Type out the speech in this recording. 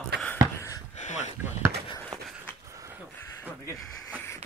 Come on, come on. Come on again.